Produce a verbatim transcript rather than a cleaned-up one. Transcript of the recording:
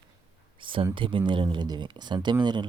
ಸಂತೆಬೆನ್ನೂರಿನಲ್ಲಿದ್ದೀವಿ. ಸಂತೆಬೆನ್ನೂರಲ್ಲಿ.